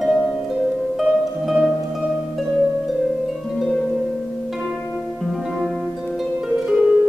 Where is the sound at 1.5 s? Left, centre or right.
Centre.